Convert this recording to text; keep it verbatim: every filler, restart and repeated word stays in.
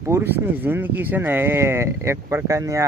પુરુષની જિંદગી છે ને એ એક પ્રકારની આ.